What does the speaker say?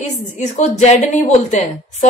इसको जेड नहीं बोलते हैं।